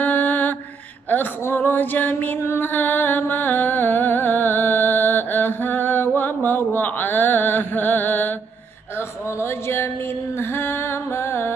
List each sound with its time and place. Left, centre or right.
0.0 s mantra: left
1.1 s female singing: left
9.4 s music: left
10.3 s a sound: left